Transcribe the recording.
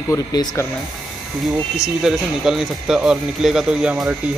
को रिप्लेस करना है, क्योंकि वो किसी भी तरह से निकल नहीं सकता और निकलेगा तो ये हमारा टी।